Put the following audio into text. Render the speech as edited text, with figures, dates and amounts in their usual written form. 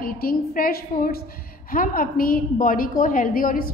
Eating fresh foods. हम अपनी body को हेल्दी और